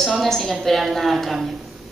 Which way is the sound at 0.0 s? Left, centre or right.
Centre.